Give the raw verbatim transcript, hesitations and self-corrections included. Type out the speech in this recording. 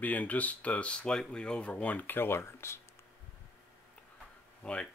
Being just uh, slightly over one kilohertz, like.